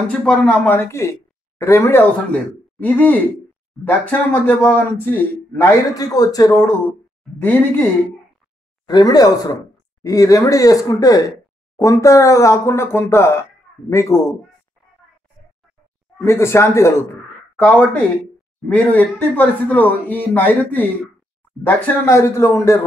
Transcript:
మంచి పరిణామానికి రెమెడీ అవసరం లేదు. ఇది దక్షిణ మధ్య భాగం నుంచి నైరుతికి వచ్చే రోడ్డు, దీనికి రెమెడీ అవసరం. ఈ రెమెడీ చేసుకుంటే కొంత కాకుండా కొంత మీకు శాంతి కలుగుతుంది. కాబట్టి మీరు ఎట్టి పరిస్థితుల్లో ఈ నైరుతి దక్షిణ నైరుతిలో ఉండే